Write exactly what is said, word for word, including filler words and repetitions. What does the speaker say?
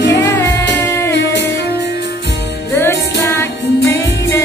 Yeah. Looks like we made it.